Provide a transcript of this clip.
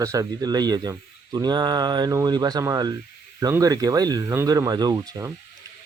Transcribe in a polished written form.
પ્રસાદી તો લઈએ જ એમ. તો ત્યાં એનું એની ભાષામાં લંગર કહેવાય, લંગરમાં જવું છે એમ.